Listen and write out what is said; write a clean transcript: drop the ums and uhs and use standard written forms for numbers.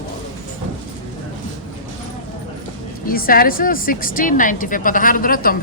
ఈ శారీస్ 1695, 1690.